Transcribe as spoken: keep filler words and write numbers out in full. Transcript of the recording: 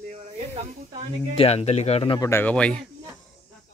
ध्यान से निकालना पड़ेगा भाई।